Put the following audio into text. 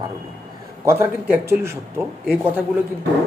কারণে। কথাটা কিন্তু অ্যাকচুয়ালি সত্য। এই কথাগুলো কিন্তু।